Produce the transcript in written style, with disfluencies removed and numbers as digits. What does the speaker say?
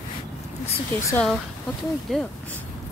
Okay, so what can we do?